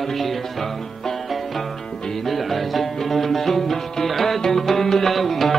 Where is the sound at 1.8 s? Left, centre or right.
Left.